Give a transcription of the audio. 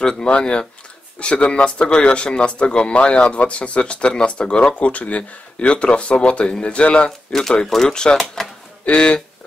Fredmanie 17 i 18 maja 2014 roku, czyli jutro w sobotę i niedzielę, jutro i pojutrze. I